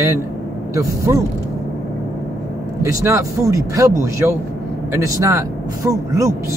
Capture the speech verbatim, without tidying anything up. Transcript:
And the fruit, it's not Fruity Pebbles, yo. And it's not Fruit Loops.